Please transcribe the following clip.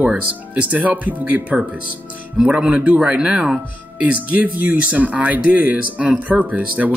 Is to help people get purpose. And what I want to do right now is give you some ideas on purpose that will